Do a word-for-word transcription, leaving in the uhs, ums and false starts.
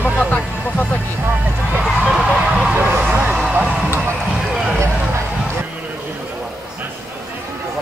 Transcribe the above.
Uma foto aqui, uma foto aqui.